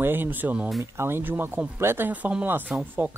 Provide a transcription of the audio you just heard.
R no seu nome, além de uma completa reformulação focada.